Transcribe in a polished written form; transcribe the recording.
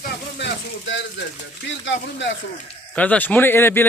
Qapının məhsulu, dəyərli izləyicilər. Bir qapının məhsuludur. Qardaş, bunu elə belə.